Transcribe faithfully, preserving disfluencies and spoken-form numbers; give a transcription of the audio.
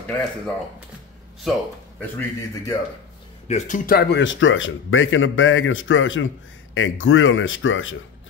Glasses on. So let's read these together. There's two types of instructions: bake in a bag instructions and grill instructions.